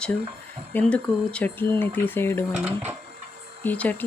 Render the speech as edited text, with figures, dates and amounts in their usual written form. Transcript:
ఎందుకు చెట్లని తీసేయడం అని. ఈ చెట్లు.